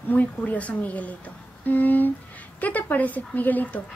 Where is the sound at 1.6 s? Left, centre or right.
Left.